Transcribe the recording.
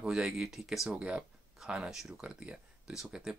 हो जाएगी, ठीक कैसे हो गया आप? खाना शुरू कर दिया। तो इसको कहते हैं।